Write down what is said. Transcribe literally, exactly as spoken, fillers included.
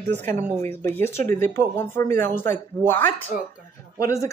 This kind of movies. But yesterday they put one for me that was like, what? Oh, God. What is it?